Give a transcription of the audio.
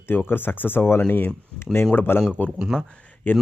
ప్రతి ఒక్కరు సక్సెస్ అవ్వాలని నేను కూడా బలంగా కోరుకుంటున్నా. ఎన్నో.